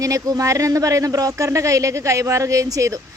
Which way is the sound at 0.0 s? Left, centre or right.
Right.